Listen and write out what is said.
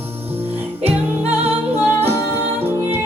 ยังอ้างว้าง